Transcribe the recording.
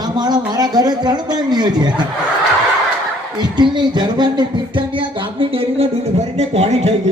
મારા ઘરે ત્રણ બરણીઓ છે, સ્ટીલની, જર્મનની, પિત્તળની. આ ગામની ડેરીમાં દૂધ ભરીને કોણી થઈ ગઈ.